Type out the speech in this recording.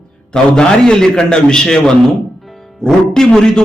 ತಾವು ದಾರಿಯಲ್ಲಿ ಕಂಡ ವಿಷಯವನ್ನು, ರೊಟ್ಟಿ ಮುರಿದು.